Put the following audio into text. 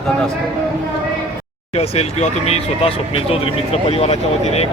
असतो. असेल किंवा तुम्ही स्वतः स्वप्नील चौधरी मित्र परिवाराच्या वतीने.